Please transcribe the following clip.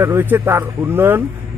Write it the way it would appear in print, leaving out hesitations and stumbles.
রয়েছে তার উন্নয়ন।